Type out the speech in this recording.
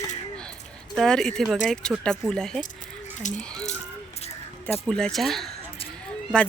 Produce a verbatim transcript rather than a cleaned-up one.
तर इथे बघा, एक छोटा पूल आहे आणि त्या पुलाच्या बाजू.